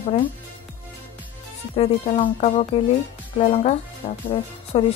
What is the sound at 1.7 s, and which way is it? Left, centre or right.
Speech, left.